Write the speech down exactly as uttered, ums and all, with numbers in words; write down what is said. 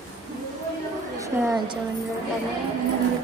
कृष्णाच्या मंदिरात आले.